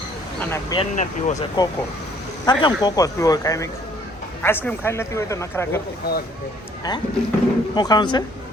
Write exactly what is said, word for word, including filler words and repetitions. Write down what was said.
અને બેનને પીવો છે કોકો. તારે કેમ કોકો જ પીવો હોય કાંઈ? આઈસ્ક્રીમ ખાઈ લેતી હોય તો નખરા કરતી. હે, શું ખાવાનું છે?